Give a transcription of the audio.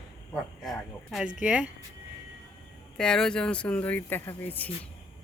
আজকে 13 জন সুন্দরীর দেখা পেয়েছি।